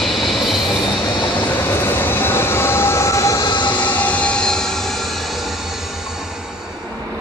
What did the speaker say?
(no speech)